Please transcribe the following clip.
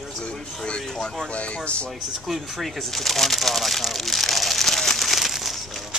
Gluten-free cornflakes. Cornflakes. It's gluten-free because it's a corn product, not a wheat product. So.